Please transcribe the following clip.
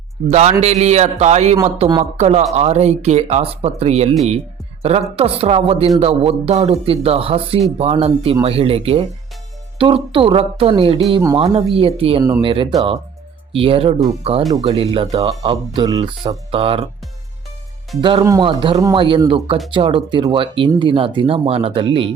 ದಾಂಡೇಲಿಯ ತಾಯಿ ಮತ್ತು ಮಕ್ಕಳ ಆರೈಕೆ ಆಸ್ಪತ್ರೆಯಲ್ಲಿ ರಕ್ತಸ್ರಾವದಿಂದ ಒದ್ದಾಡುತ್ತಿದ್ದ ಹಸಿ ಬಾಣಂತಿ ಮಹಿಳೆಗೆ ತುರ್ತು ರಕ್ತ ನೀಡಿ ಮಾನವೀಯತೆಯನ್ನು ಮೆರೆದ ಎರಡು ಕಾಲುಗಳಿಲ್ಲದ ಅಬ್ದುಲ್ ಸತ್ತಾರ್. ಧರ್ಮ ಧರ್ಮ ಎಂದು ಕಚ್ಚಾಡುತ್ತಿರುವ ಇಂದಿನ ದಿನಮಾನದಲ್ಲಿ.